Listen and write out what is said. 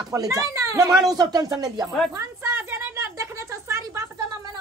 पर ले जा। नहीं मान उ सब टेंशन नहीं लिया। भनसा जे नहीं देखने छौ सारी बाप जनम में।